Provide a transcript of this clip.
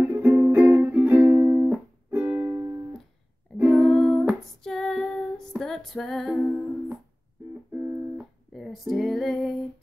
I know it's just the 12th. There are still 8.